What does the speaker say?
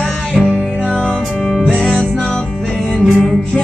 Made of. There's nothing you